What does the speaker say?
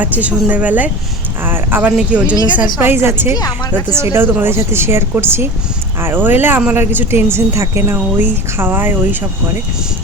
সন্ধ্যাবেলায়। আর আবার নাকি ওর জন্য সারপ্রাইজ আছে, তো সেটাও তোমাদের সাথে শেয়ার করছি। আর ও এলে আমার আর কিছু টেনশন থাকে না, ওই খাওয়ায় ওই সব করে।